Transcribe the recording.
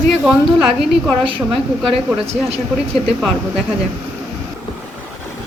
আজকে গন্ধ লাগেনি করার সময়, কুকারে করেছি, আশা করি খেতে পারবো, দেখা যাক।